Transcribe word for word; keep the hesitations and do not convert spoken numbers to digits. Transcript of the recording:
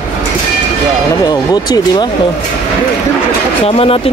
Alam mo, oh, Gucci, di ba? Oh. Sama natin.